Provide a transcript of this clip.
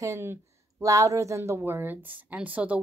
Louder than the words, and so the